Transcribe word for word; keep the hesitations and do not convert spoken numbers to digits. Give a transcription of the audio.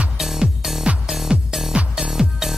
(no speech)